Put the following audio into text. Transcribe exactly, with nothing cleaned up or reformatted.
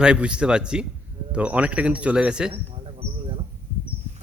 প্রায় বুঝতে পারছি। তো অনেকটা কিন্তু চলে গেছে।